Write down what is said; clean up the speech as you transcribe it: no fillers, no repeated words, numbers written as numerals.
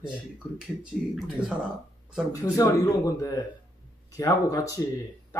예. 그렇게 했지. 어떻게 살아? 그 사람 평생을 이루은 건데 걔하고 같이.